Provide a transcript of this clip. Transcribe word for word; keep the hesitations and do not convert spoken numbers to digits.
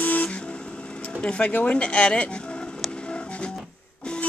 And if I go into edit,